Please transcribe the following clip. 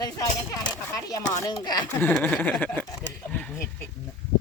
ซอยยังค่ะ ให้ข้าวผัดเฮียหม้อหนึ่งค่ะ มีผู้เฮ็ดเป็น